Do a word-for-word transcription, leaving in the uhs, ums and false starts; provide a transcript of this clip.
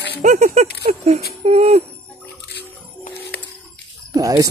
Ayos.